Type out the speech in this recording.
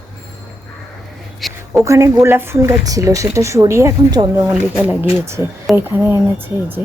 ওখানে গোলাপ ফুল গাছ ছিল, সেটা সরিয়ে এখন চন্দ্রমল্লিকা লাগিয়েছে। এখানে এনেছে এই যে।